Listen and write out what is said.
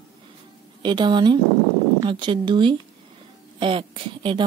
এটা মানে হচ্ছে 2 1, এটা।